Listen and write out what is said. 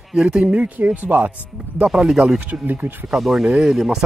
E ele tem 1.500 watts. Dá para ligar liquidificador nele, uma